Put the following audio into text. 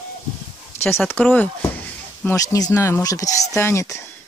Сейчас открою. Может, не знаю, может быть, встанет.